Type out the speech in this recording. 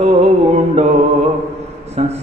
Undo.